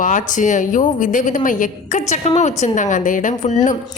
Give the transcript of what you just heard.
Watch, ஐயோ விதவிதமாக எக்கச்சக்கமாக வச்சுருந்தாங்க அந்த இடம் ஃபுல்லும்.